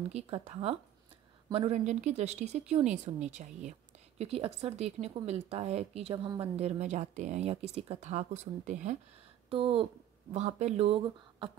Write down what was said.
की कथा मनोरंजन की दृष्टि से क्यों नहीं सुननी चाहिए? क्योंकि अक्सर देखने को मिलता है कि जब हम मंदिर में जाते हैं या किसी कथा को सुनते हैं तो वहाँ पे लोग।